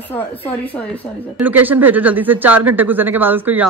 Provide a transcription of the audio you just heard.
Sorry sorry sorry sir. Location भेजो जल्दी से, 4 घंटे गुजरने के बाद उसको याद।